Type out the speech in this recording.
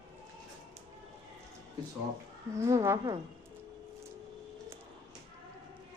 কি সফট।